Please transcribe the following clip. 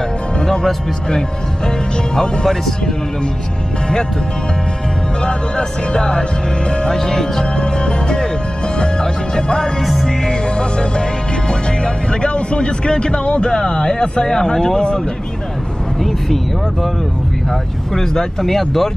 Mandar um abraço pro Skank. Algo parecido o nome da música. Reto. Do lado da cidade. A gente. O quê? A gente é parecido. Você bem que podia. Legal o som de Skank na onda. Essa é a Rádio do Sul de Minas. Enfim, eu adoro ouvir rádio. Curiosidade também, adoro.